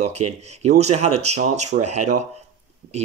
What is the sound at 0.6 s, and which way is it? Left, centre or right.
Speech, right.